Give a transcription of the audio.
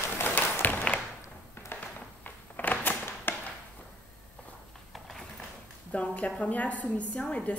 Donc, la première soumission est de